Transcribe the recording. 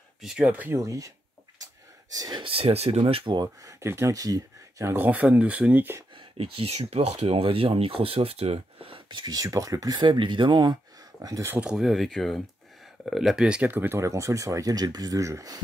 Puisque, a priori, c'est assez dommage pour quelqu'un qui est un grand fan de Sonic et qui supporte, on va dire, Microsoft, puisqu'il supporte le plus faible, évidemment, hein, de se retrouver avec la PS4 comme étant la console sur laquelle j'ai le plus de jeux.